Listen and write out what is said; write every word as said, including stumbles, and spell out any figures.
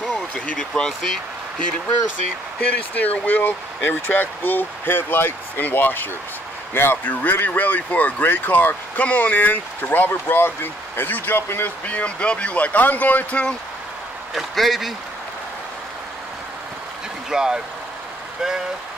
Includes a heated front seat, heated rear seat, heated steering wheel, and retractable headlights and washers. Now, if you're really ready for a great car, come on in to Robert Brogdon and you jump in this B M W like I'm going to, and baby, you can drive fast.